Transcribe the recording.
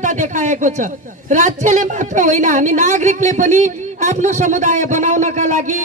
देखाएको छ। राज्यले मात्र होइन, हामी नागरिकले पनि आफ्नो समुदाय बनाउनका लागि।